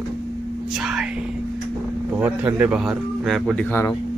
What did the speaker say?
चाय। बहुत ठंड है बाहर, मैं आपको दिखा रहा हूँ।